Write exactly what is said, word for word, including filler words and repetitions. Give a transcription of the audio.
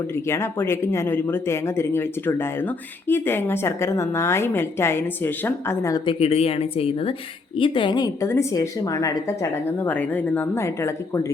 കൊണ്ടിരിക്കുകയാണ്. അപ്പോഴേക്കും ഞാൻ ഒരു മുറി തേങ്ങ തിരുങ്ങി വെച്ചിട്ടുണ്ടായിരുന്നു. ഈ തേങ്ങ ശർക്കര നന്നായി മെൽറ്റായതിനു ശേഷം അതിനകത്തേക്ക് ഇടുകയാണ് ചെയ്യുന്നത്. ഈ തേങ്ങ ഇട്ടതിന് ശേഷമാണ് അടുത്ത ചടങ്ങെന്ന് പറയുന്നത്. ഇതിനെ നന്നായിട്ട് ഇളക്കിക്കൊണ്ടിരിക്കുക.